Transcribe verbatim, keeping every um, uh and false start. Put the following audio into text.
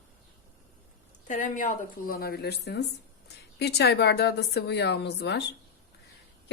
Tereyağı da kullanabilirsiniz. Bir çay bardağı da sıvı yağımız var.